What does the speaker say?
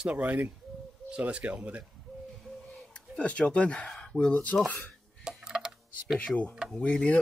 It's not raining, so let's get on with it. First job then, wheel nuts off. Special wheelie nut.